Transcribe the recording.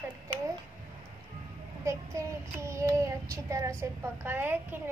करते हैं, देखते हैं कि ये अच्छी तरह से पका है कि नहीं।